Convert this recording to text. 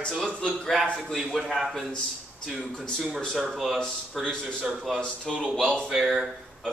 So let's look graphically what happens to consumer surplus, producer surplus, total welfare of